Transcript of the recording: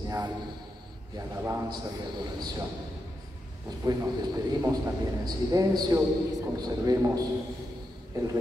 Señal de alabanza, de adoración. Después nos despedimos también en silencio, conservemos el